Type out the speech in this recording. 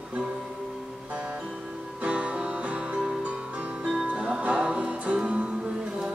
Tá thalamh tú.